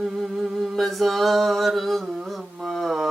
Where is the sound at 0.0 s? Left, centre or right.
Centre.